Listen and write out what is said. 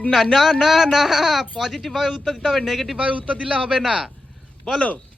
না না না না, পজিটিভ ভাবে উত্তর দিতে হবে, নেগেটিভ ভাবে উত্তর দিলে হবে না। বলো।